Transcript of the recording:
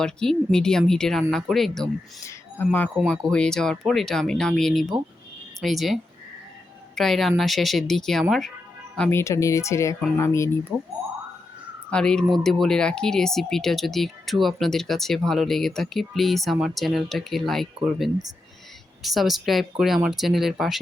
আর কি, মিডিয়াম হিটে রান্না করে একদম মাখো মাখো হয়ে যাওয়ার পর এটা আমি নামিয়ে নিব। এই যে প্রায় রান্না শেষের দিকে আমার, আমি এটা নেড়ে ছেড়ে এখন নামিয়ে নিব। আর এর মধ্যে বলে রাখি, রেসিপিটা যদি একটু আপনাদের কাছে ভালো লেগে থাকে প্লিজ আমার চ্যানেলটাকে লাইক করবেন, সাবস্ক্রাইব করে আমার চ্যানেলের পাশে।